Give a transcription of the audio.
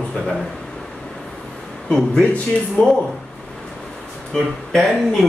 लगाना है। तो which is more? तो 10।